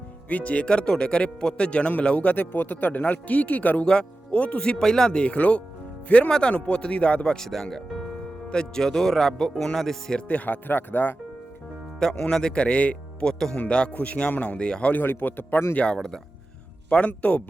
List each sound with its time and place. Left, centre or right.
0.3 s speech: left
2.3 s speech: left
4.8 s speech: centre
5.1 s speech: left
7.3 s speech: centre
10.2 s speech: left
11.9 s speech: centre; by 13.2 s left
13.2 s speech: centre
13.9 s speech: left
14.6 s speech: left
14.9 s speech: left
15.9 s speech: centre
17.1 s speech: left